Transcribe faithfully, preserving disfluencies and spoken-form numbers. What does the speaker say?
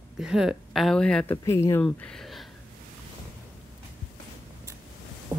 I would have to pay him.